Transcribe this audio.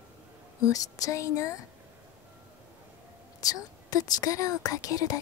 押しちゃいな。ちょっと力をかけるだ。